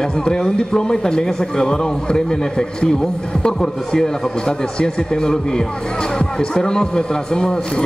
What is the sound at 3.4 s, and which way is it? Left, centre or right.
A man's voice, centre.